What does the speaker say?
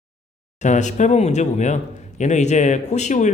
자, 18번 문제 보면 얘는 이제 코시.